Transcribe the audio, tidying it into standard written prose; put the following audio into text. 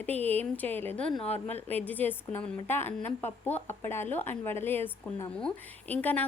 అయితే ఏం చేయలేదు, నార్మల్ వెజ్ చేసుకున్నాం అనమాట. అన్నం, పప్పు, అప్పడాలు అండ్ వడలు చేసుకున్నాము. ఇంకా నాకు.